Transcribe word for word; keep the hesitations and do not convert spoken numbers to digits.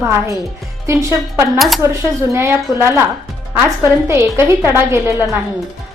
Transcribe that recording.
आहे. तीनशे पन्नास वर्ष जुन्या या पुलाला आजपर्यंत एकही तडा गेलेला नाही.